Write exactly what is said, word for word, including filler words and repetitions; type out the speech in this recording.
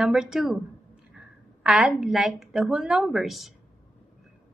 Number two, add like the whole numbers.